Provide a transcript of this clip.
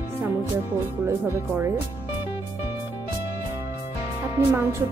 সামোসার ফোল্ডগুলো এভাবে করে। আপনি মাংস।